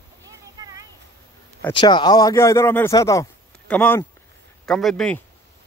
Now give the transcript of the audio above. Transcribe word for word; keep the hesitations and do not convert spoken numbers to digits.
अच्छा आओ आगे आओ, इधर आओ, मेरे साथ आओ। Come on, come with me.